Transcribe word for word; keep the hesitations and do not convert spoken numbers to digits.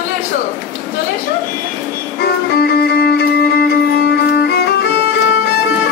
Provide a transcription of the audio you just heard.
চলে এসো, চলে এসো।